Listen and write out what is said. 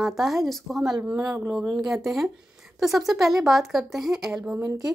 आता है, जिसको हम एल्बुमिन और ग्लोबुलिन कहते हैं। तो सबसे पहले बात करते हैं एल्बुमिन की।